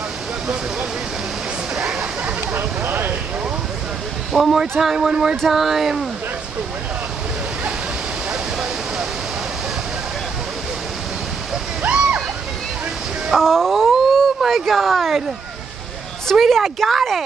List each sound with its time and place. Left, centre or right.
1.8 s a sound: centre
2.5 s a sound: right
4.3 s a woman's voice: centre
8.3 s waterfall: centre
11.8 s slosh: right
13.3 s speech: centre
16.3 s a woman's voice: centre